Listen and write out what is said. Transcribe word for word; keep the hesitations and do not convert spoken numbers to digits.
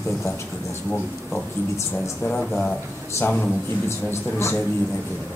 Te tačke, da s mog tog kibic fenstera, da sa mnom u kibic fensteru sedi neke.